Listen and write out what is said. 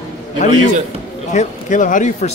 How do you, Caleb, how do you